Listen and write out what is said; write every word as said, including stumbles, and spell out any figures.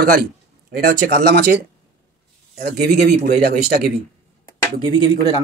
তরকারি। এটা হচ্ছে কাতলা মাছের গ্রেভি গ্রেভি পুরো, এই দেখো এক্সট্রা গ্রেভি, একটু গ্রেভি গ্রেভি করে রান্না।